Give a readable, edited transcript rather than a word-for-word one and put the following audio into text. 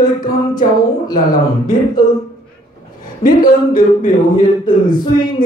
Con cháu là lòng biết ơn. Biết ơn được biểu hiện từ suy nghĩ.